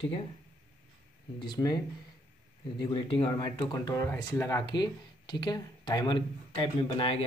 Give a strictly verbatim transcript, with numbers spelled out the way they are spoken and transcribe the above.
ठीक है, जिसमें रेगुलेटिंग और micro controller I सी लगा के, ठीक है, टाइमर टाइप में बनाया गया।